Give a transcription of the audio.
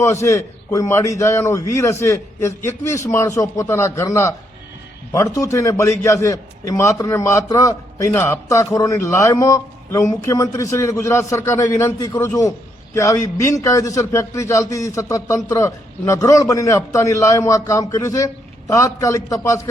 હશે, કોઈ માડી જાયાનો વીર હશે, એ 21 માણસો પોતાના ઘરના ભડથું થઈને બળી ગયા છે. એ માત્ર ને માત્ર અહીંના હપ્તાખોરોની લાયમાં. એટલે હું મુખ્યમંત્રી શ્રી અને ગુજરાત સરકારને વિનંતી કરું છું કે આવી બિનકાયદેસર ફેક્ટરી ચાલતી હતી છતાં તંત્ર નઘરોળ બનીને હપ્તાની લાયમાં આ કામ કર્યું છે. તાત્કાલિક તપાસ.